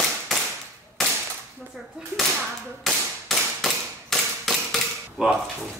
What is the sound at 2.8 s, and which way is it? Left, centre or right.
Whip, centre.